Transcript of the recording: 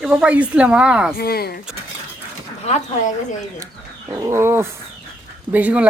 এ বাবা ইচলা মাছ। হ্যাঁ, ভাত হয়ে গেছে এই যে। ওফ, বেশিক্ষণ।